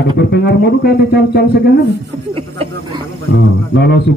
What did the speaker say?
Berpengaruh moduka de calo-calo segala. Oh, lolo.